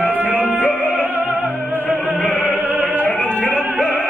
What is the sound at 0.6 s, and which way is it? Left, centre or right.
Music, left.